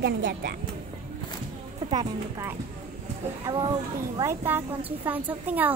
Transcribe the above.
Gonna get that. Put that in the cart. I will be right back once we find something else.